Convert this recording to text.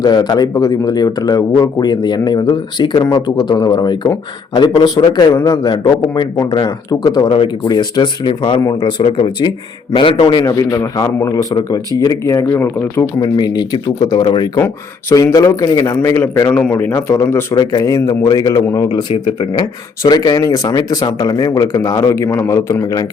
இந்த தலைப்பகுதி முதலியவற்றில் ஊறக்கூடிய இந்த எண்ணெய் வந்து சீக்கிரமாக தூக்கத்தை வந்து வர வைக்கும். அதே போல் சுரக்காய் வந்து அந்த டோபமைன் போன்ற தூக்கத்தை வர வைக்கக்கூடிய ஸ்ட்ரெஸ் ரிலீஃப் ஹார்மோன்களை சுரக்க வச்சு, மெலட்டோனின் அப்படின்ற ஹார்மோன்களை சுரக்க வச்சு இயற்கையாகவே உங்களுக்கு வந்து தூக்கமின்மையை நீக்கி தூக்கத்தை வர வைக்கும். ஸோ இந்த அளவுக்கு நீங்கள் நன்மைகளை பெறணும் அப்படின்னா தொடர்ந்து சுரைக்காயை இந்த முறைகளில் உணவுகளை சேர்த்துட்டுருங்க. சுரைக்காயை நீங்கள் சமைத்து சாப்பிட்டாலுமே உங்களுக்கு இந்த ஆரோக்கியமான மருத்துவமைகள்லாம்.